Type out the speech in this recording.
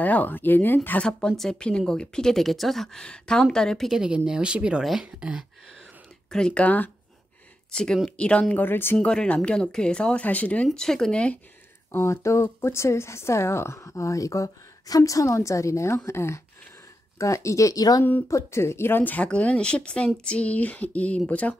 얘는 다섯 번째 피는 거 피게 되겠죠? 다음 달에 피게 되겠네요. 11월에. 예. 그러니까 지금 이런 거를 증거를 남겨놓기 위해서 사실은 최근에 또 꽃을 샀어요. 이거 3,000원짜리네요. 예. 그러니까 이게 이런 포트, 이런 작은 10cm 이 뭐죠?